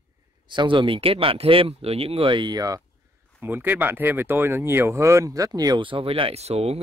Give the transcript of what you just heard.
Xong rồi mình kết bạn thêm, rồi những người muốn kết bạn thêm với tôi nó nhiều hơn rất nhiều so với lại số.